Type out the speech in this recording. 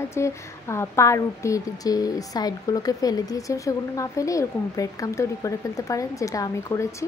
যে পাউরুটির যে সাইডগুলোকে ফেলে দিয়েছিলাম সেগুলো না ফেলে এরকম ব্রেড ক্রাম তৈরি করে ফেলতে পারেন, যেটা আমি করেছি।